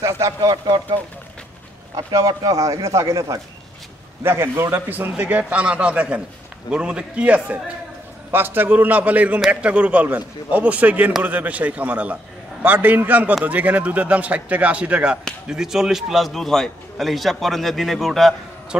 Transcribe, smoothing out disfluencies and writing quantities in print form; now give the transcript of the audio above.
আস্তে আটকাও আটকাও আটকাও আটকাও আটকাও, হ্যাঁ এখানে থাক, এখানে থাক। দেখেন গরুটা পিছন থেকে টানাটা দেখেন, গরুর মধ্যে কি আছে। পাঁচটা গরু না পালে এরকম একটা গরু পালবেন, অবশ্যই গেইন করে যাবে সেই খামারালা। Per day income কত? যেখানে দুধের দাম 60 টাকা 80 টাকা, যদি 40 প্লাস দুধ হয় তাহলে হিসাব করেন যে দিনে গরুটা ছোট।